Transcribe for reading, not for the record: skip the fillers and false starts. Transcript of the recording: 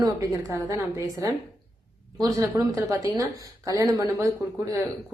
அப்படிங்கிறதுக்காக தான் நான் பேசுகிறேன். ஒரு சில குடும்பத்தில் பார்த்தீங்கன்னா கல்யாணம் பண்ணும்போது.